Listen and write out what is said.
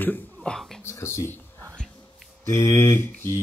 Khasi. Te ki.